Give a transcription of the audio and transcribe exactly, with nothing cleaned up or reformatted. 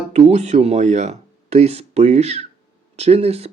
Матусю моя, ти спиш чи не спиш?